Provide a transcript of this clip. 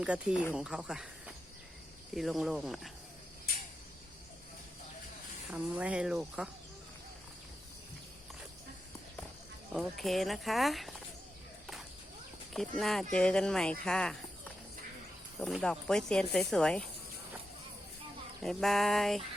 ก็ที่ของเขาค่ะ ที่โล่งๆน่ะ ทำไว้ให้ลูกเขา โอเคนะคะ คลิปหน้าเจอกันใหม่ค่ะ ชมดอกโป๊ยเซียนสวยๆ บ๊ายบาย